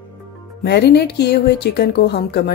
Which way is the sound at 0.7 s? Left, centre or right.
Left.